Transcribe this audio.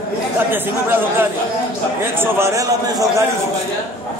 Κάποια στιγμή πρέπει να το κάνει. Έξω Βαρέλα, μέσα ο Χαρίζης.